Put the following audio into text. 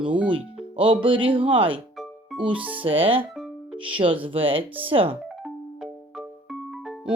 Оберігай усе, що зветься.